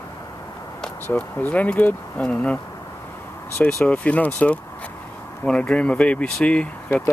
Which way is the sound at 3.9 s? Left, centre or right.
Centre.